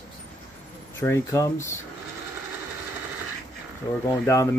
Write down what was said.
Train comes. So we're going down the